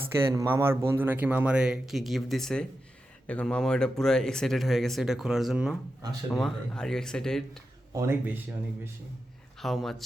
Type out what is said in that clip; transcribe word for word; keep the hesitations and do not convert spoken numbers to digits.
আজকে মামার বন্ধু নাকি মামারে কি গিফট দিছে, এখন মামা এটা পুরো এক্সাইটেড হয়ে গেছে এটা খোলার জন্য। মামা, আসলে ভাই। Are you excited? অনেক বেশি, অনেক বেশি। How much?